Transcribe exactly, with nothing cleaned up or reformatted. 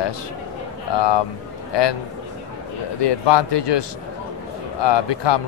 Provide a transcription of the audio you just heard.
S, um, and the advantages uh, become.